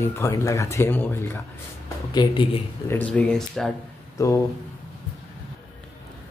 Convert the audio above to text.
Point लगाते हैं mobile का। ओके ठीक है, let's begin start. तो।